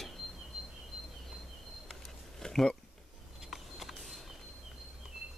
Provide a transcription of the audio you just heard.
Well.